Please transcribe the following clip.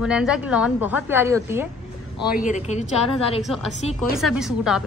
Bonanza की lawn बहुत प्यारी होती है। और ये देखें जी 4180, कोई सा भी सूट आप।